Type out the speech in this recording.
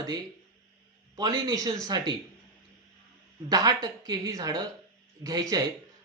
पॉलिनेशनसाठी 10% ही झाडं घ्यायची आहेत.